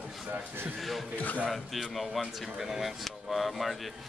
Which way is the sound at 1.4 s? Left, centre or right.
Centre.